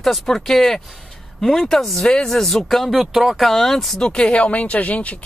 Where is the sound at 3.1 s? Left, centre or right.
Centre.